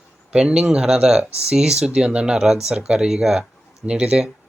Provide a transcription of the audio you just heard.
Pending ಹಣದ ಸಿಹಿ ಸುದ್ದಿಯೊಂದನ್ನು ರಾಜ್ಯ ಸರ್ಕಾರ ಈಗ ನೀಡಿದೆ.